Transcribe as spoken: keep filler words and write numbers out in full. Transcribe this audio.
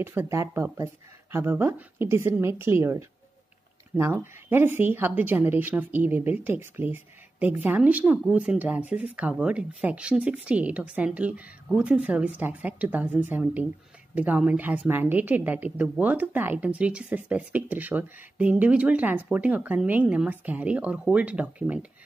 For that purpose. However, it isn't made clear. Now, let us see how the generation of e-way bill takes place. The examination of goods in transit is covered in Section sixty-eight of Central Goods and Service Tax Act two thousand seventeen. The government has mandated that if the worth of the items reaches a specific threshold, the individual transporting or conveying them must carry or hold a document.